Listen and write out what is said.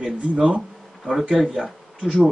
Vivant dans lequel il y a toujours